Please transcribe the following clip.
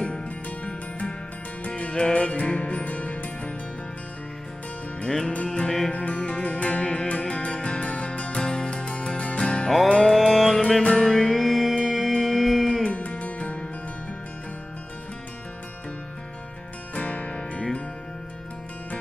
Of you and me. All the memories of you.